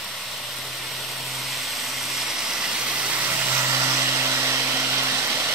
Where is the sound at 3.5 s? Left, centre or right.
Right.